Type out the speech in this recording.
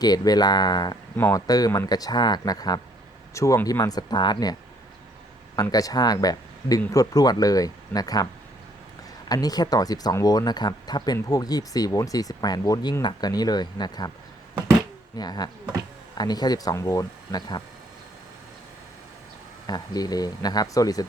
เกตเวลามอเตอร์มันกระชากนะครับ ช่วงที่มันสตาร์ทเนี่ย มันกระชากแบบดึงพรวดๆเลยนะครับ อันนี้แค่ต่อ 12 โวลต์นะครับ ถ้าเป็นพวก 24 โวลต์ 48 โวลต์ยิ่งหนักกว่านี้เลยนะครับ เนี่ยฮะ อันนี้แค่ 12 โวลต์นะครับ อ่ะรีเลย์นะครับ Solid.